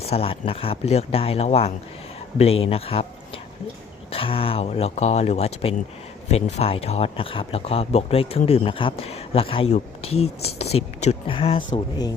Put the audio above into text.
สลัดนะครับ เลือกได้ระหว่าง เบลนะครับ ข้าวแล้วก็หรือว่าจะเป็นเฟรนช์ฟรายทอดนะครับ แล้วก็บวกด้วยเครื่องดื่มนะครับ ราคาอยู่ที่ 10.50 เอง